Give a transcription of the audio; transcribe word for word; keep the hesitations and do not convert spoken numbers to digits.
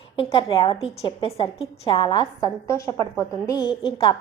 ఇంకా రేవతి చెప్పేసరికి చాలా సంతోషపడిపోతుంది. ఇంకా.